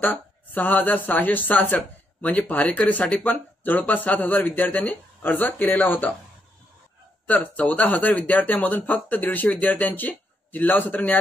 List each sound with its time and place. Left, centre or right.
0.0 s speech: left
7.2 s speech: centre